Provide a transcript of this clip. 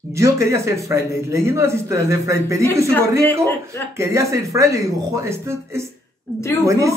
Yo quería ser fraile. Leyendo las historias de Fray Perico y su borrico, quería ser fraile. Y digo, joder, esto es Triunfo.